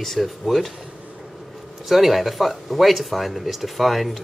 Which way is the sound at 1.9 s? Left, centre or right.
Centre.